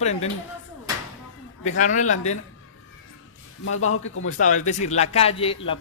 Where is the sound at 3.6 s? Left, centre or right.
Left.